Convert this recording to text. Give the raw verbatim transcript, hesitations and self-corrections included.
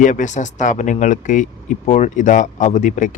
വിദ്യാഭ്യാസ സ്ഥാപനങ്ങൾക്ക് ഇപ്പോൾ ഇതാ അവധി.